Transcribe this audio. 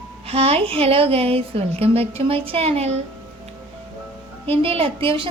Hi hello guys, welcome back to my channel. എന്റെ കയ്യിൽ അത്യാവശ്യം